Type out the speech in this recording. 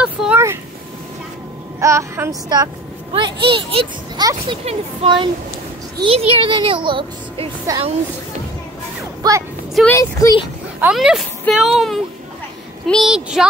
Before, I'm stuck. But it's actually kind of fun. It's easier than it looks or sounds. But so basically, I'm gonna film me jumping.